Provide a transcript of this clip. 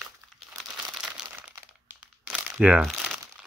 Yeah.